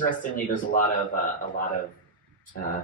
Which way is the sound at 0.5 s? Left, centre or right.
Left.